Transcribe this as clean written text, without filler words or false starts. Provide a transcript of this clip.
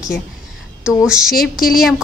तो शेप के लिए हमको।